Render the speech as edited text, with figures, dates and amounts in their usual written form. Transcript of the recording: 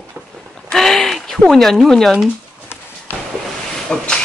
효년, 효년.